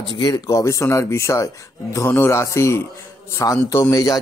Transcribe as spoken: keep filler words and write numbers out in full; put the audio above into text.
আজকের গবেষণার বিষয় ধনুরাশি, শান্ত মেজাজ।